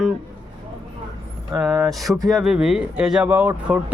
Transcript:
Sufia Bibi, age about 40.